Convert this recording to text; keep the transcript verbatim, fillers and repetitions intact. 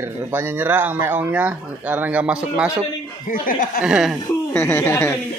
Rupanya nyerah Ang Meongnya karena nggak masuk-masuk.